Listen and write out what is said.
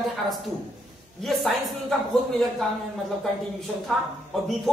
अरस्तु। ये साइंस में इनका बहुत मेजर काम है, मतलब कंट्रीब्यूशन था। और बिफोर।